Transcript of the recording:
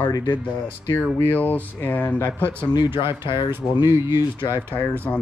Already did the steer wheels, and I put some new drive tires, well, new used drive tires on.